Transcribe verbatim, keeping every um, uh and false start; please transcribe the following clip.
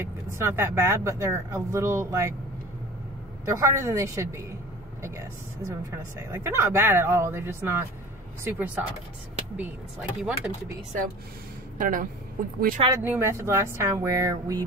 It's not that bad, but they're a little like, they're harder than they should be, I guess, is what I'm trying to say. Like, they're not bad at all. They're just not super soft beans like you want them to be. So, I don't know. We, we tried a new method last time where we